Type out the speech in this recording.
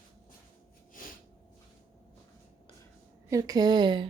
이렇게.